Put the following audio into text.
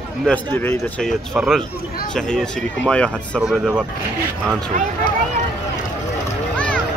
الناس اللي بعيدة حتى هي تتفرج. تحياتي لكم. هاي واحد الصربه دابا، ها أنتم.